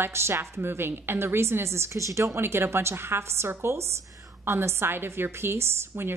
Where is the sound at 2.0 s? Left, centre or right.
Right.